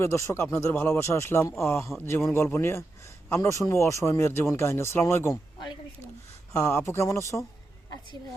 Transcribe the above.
প্রিয় দর্শক, আপনাদের ভালোবাসা আসলাম জীবন গল্প নিয়ে। আমরা শুনবো অসহায় মেয়ের জীবন কাহিনী। আসসালামু আলাইকুম। ওয়ালাইকুম আসসালাম। হ্যাঁ আপু, কেমন আছো? আছি ভাই।